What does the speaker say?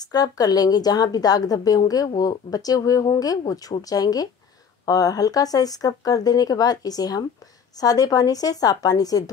Scrub कर लेंगे। जहाँ भी दाग धब्बे होंगे वो बचे हुए होंगे वो छूट जाएंगे। और हल्का सा स्क्रब कर देने के बाद इसे हम सादे पानी से, साफ पानी से।